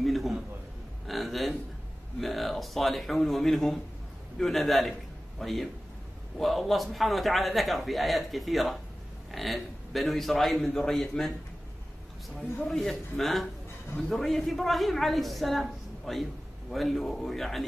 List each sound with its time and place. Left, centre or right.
0.0 s a sound: centre
2.1 s a man's voice: centre
12.4 s a man's voice: centre